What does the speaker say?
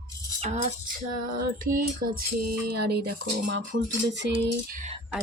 আচ্ছা ঠিক আছে। আর এই দেখো মা ফুল তুলেছে। আর।